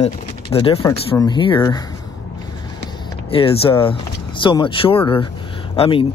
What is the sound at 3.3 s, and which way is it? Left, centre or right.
Speech, centre.